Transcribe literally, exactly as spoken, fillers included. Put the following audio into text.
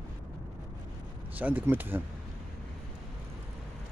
اش عندك ما تفهم؟